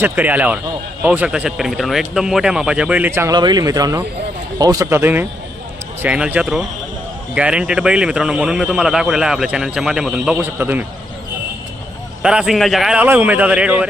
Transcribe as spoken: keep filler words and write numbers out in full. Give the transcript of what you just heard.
शेतकरी आल्यावर. पाहू शकता शेतकरी मित्रांनो, एकदम मोठ्या मापाच्या बैल आहे, चांगला बैल आहे मित्रांनो. पाहू शकता तुम्ही चॅनलच्या थ्रू गॅरंटेड बैल आहे मित्रांनो, म्हणून मी तुम्हाला दाखवलेला आहे आपल्या चॅनलच्या माध्यमातून. बघू शकता तुम्ही. तर हा सिंगलच्या काय लावलाय उमेद दादा रेट वगैरे?